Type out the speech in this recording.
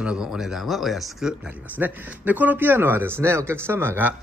その分お値段はお安くなりますね。で、このピアノはですね、お客様が